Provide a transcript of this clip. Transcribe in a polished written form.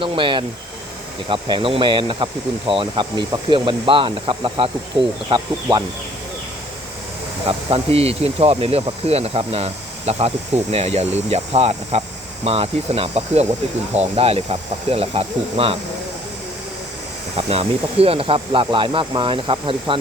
น้องแมน นี่ครับแผงน้องแมนนะครับที่คุณทองนะครับมีพระเครื่องบ้านๆนะครับราคาถูกๆนะครับทุกวัน นะครับท่านที่ชื่นชอบในเรื่องพระเครื่องนะครับนะราคาถูกๆเนี่ยอย่าลืมอย่าพลาดนะครับ มาที่สนามพระเครื่องวัดพิกุลทองได้เลยครับพระเครื่องราคาถูกมาก นะครับนะมีพระเครื่องนะครับหลากหลายมากมายนะครับให้ทุกท่าน